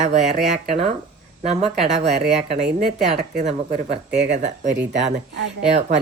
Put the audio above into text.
വേറെ ആക്കണോ, നമ്മക്കട വേറെ ആക്കണം. ഇന്നത്തെ അടക്ക് നമുക്കൊരു പ്രത്യേകത ഒരിതാണ്.